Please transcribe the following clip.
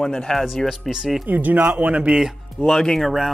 One that has USB-C. You do not want to be lugging around.